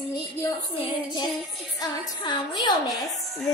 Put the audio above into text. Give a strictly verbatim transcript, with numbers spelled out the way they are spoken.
We don't stand a chance. It's on time, we don't miss.